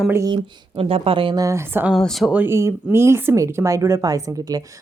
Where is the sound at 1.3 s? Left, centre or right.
Right.